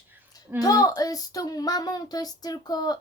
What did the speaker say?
To z tą mamą to jest tylko.